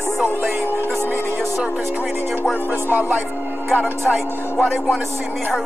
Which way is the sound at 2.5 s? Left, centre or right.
Right.